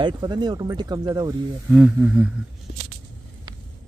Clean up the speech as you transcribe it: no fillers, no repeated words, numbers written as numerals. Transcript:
Light पता नहीं automatic कम ज़्यादा हो रही है।